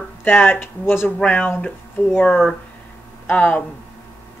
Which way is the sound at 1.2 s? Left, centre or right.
Centre.